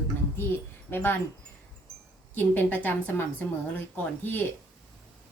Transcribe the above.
หนึ่งที่แม่บ้าน กินเป็นประจำสม่ำเสมอเลยก่อนที่